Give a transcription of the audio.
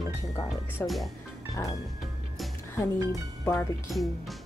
Mention garlic. So yeah, honey barbecue.